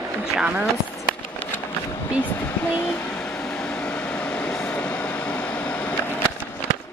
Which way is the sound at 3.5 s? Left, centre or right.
Centre.